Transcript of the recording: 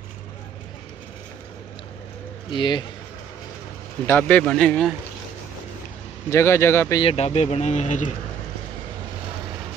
ये ढाबे बने हुए हैं, जगह जगह पे ये ढाबे बने हुए हैं जी।